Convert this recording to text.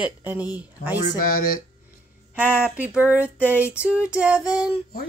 Any Don't worry about it. Happy birthday to Devin.